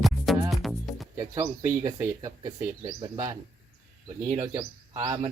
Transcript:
ครับจากช่องปีเกษตรครับเกษตรแบบบ้านๆวันนี้เราจะพามา